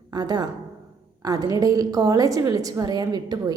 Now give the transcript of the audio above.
അതാ. അതിനിടയിൽ കോളേജ് വിളിച്ചു പറയാൻ വിട്ടുപോയി.